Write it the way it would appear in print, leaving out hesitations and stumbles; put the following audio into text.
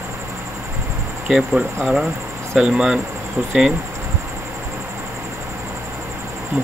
Kaiful Ara, Salman Hussain.